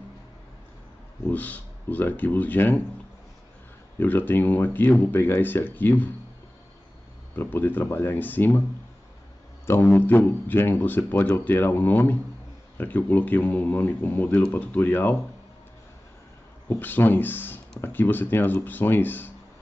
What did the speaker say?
Os arquivos GEM. Eu já tenho um aqui, eu vou pegar esse arquivo para poder trabalhar em cima. Então, no teu GEM você pode alterar o nome. Aqui eu coloquei um nome como modelo para tutorial. Opções. Aqui você tem as opções.